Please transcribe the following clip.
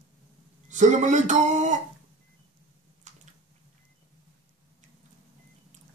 Salam alaikum.